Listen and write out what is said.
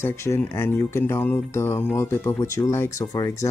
Section and you can download the wallpaper which you like. So for example,